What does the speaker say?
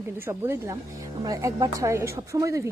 কিন্তু সব বলে দিলাম। আমরা একবার ছাড়াই সবসময় তো।